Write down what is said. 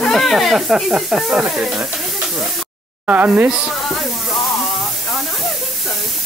And this? Oh, no, I don't think so.